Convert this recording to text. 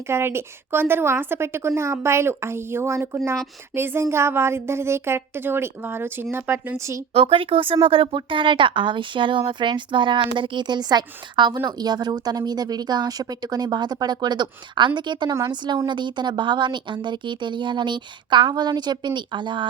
రెడ్డి. కొందరు ఆశ పెట్టుకున్న అబ్బాయిలు అయ్యో అనుకున్నా నిజంగా వారిద్దరిదే కరెక్ట్ జోడి. వారు చిన్నప్పటి నుంచి ఒకరి కోసం ఒకరు పుట్టారట. ఆ విషయాలు ఆమె ఫ్రెండ్స్ ద్వారా అందరికీ తెలిసాయి. అవును, ఎవరు తన మీద విడిగా ఆశ పెట్టుకుని బాధపడకూడదు. అందుకే తన మనసులో ఉన్నది తన భావాన్ని అందరికీ తెలియాలని కావాలని చెప్పింది. అలా.